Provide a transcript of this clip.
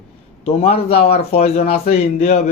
তোমার যাওয়ার প্রয়োজন আছে হিন্দি হবে।